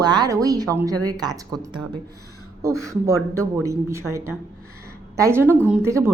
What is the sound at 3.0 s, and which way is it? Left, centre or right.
A woman's voice, centre.